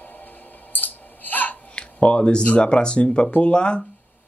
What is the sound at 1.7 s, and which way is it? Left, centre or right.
Speech, left.